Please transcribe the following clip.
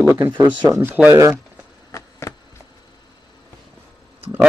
Looking for a certain player.